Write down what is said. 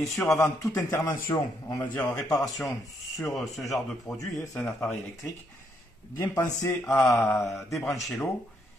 Bien sûr, avant toute intervention, on va dire réparation sur ce genre de produit, c'est un appareil électrique, bien penser à débrancher l'eau.